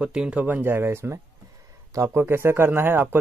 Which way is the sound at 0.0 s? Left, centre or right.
Centre.